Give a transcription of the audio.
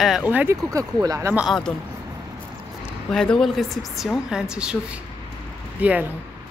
وهذه كوكا كولا على ما أظن. وهذا هو ال réception، ها انت شوفي ديالهم.